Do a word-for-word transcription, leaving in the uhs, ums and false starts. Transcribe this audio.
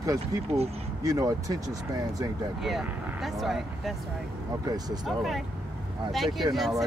Because people, you know, attention spans ain't that great. Yeah, that's right. All right? That's right. Okay, sister. All Okay. right. All right. Take Thank you, care now. All right.